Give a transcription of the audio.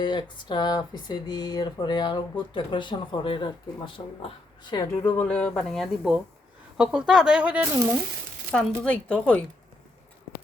Extra পিছে দি, এরপরে আরো বহুত ডেকোরেশন করে আর কি, মাশাল্লাহ। শেডুরও বলে বানাইয়া দিব। সকলটা আদায় হইলে নিমু, চান্দু যাইতো হই।